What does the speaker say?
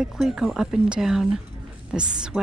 Quickly go up and down the sweat.